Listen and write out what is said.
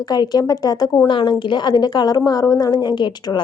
കഴിക്കാൻ പറ്റാത്ത കൂണാണെങ്കിൽ അതിന്റെ കളർ മാറുമെന്നാണ് ഞാൻ കേട്ടിട്ടുള്ളത്.